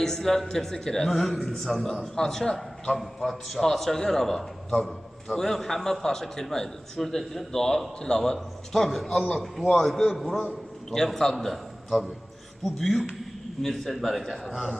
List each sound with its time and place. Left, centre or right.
0.0 s a man's voice: centre
3.0 s a man's voice: centre